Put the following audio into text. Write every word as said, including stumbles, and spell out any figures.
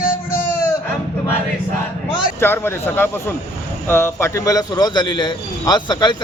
चारमध्ये सकाळपासून अ, पाठिंब्याला सुरुवात झालेली आहे. आज सकाळी.